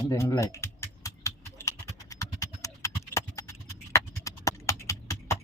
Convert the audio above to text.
แดงแหลก